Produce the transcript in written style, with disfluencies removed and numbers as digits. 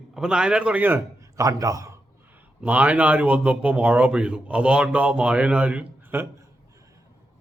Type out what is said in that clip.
അപ്പൊ നായനാർ തുടങ്ങിയത് കണ്ട, നായനാർ വന്നപ്പോൾ മഴ പെയ്തു, അതാണ്ടാ നായനാർ.